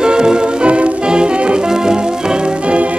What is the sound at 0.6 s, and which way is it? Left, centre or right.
Music, right.